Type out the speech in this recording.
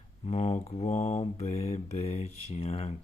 Mogłoby być jak.